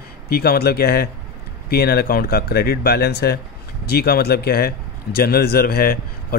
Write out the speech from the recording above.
P का मतलब क्या है, PNL account का क्रेडिट बैलेंस है। जी का मतलब क्या है, जनरल रिजर्व है। और